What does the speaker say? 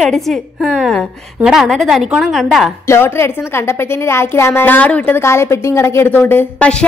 അടിച്ച്. നിങ്ങളുടെ അണ്ണന്റെ തനിക്കോണം കണ്ടാ. ലോട്ടറി അടിച്ചെന്ന് കണ്ടപ്പോഴത്തേന് രാഖി രാമ നാട് വിട്ടത് കാലെ പെട്ടിയും കിടക്കി എടുത്തോണ്ട്. പക്ഷെ